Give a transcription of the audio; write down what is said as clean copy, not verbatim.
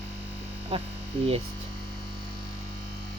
Ах, есть.